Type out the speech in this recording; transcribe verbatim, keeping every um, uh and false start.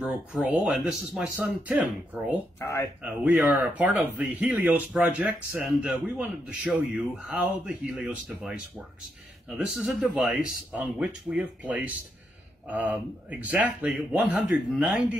Kroll, and this is my son Tim Kroll. Hi. Uh, we are a part of the Helios projects, and uh, we wanted to show you how the Helios device works. Now, this is a device on which we have placed um, exactly one hundred ninety.